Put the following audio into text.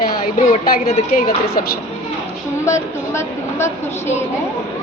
ಇಬ್ಬರು ಒಟ್ಟಾಗಿರೋದಕ್ಕೆ ಇವತ್ತು ರಿಸೆಪ್ಷನ್. ತುಂಬ ತುಂಬ ತುಂಬ ಖುಷಿ ಇದೆ.